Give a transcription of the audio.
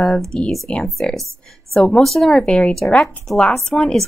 Of these answers. So most of them are very direct. The last one is